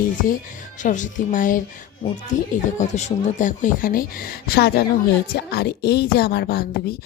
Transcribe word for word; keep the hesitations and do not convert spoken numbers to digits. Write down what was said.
এই যে সরস্বতী মায়ের মূর্তি, এই যে কত সুন্দর দেখো এখানে সাজানো হয়েছে। আর এই যে আমার বান্ধবী।